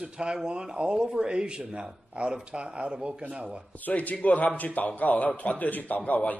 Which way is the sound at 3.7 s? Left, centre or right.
Left.